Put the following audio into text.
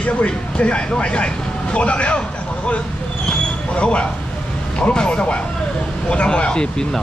这买，这下拢爱这50了，50块，50块啊，好拢爱50块，50块啊。借槟榔。